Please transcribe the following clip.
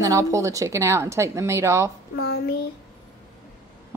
Then I'll pull the chicken out and take the meat off. Mommy.